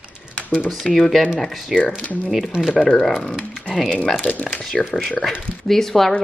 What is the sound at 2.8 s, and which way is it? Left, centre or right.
Speech, left.